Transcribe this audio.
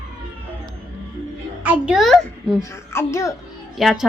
ಅದು. ಅದು. ಯಾವ.